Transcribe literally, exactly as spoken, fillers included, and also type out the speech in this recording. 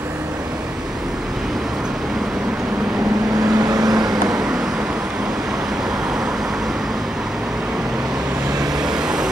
(no speech)